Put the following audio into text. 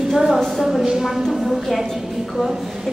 Rosso con il manto blu che è tipico.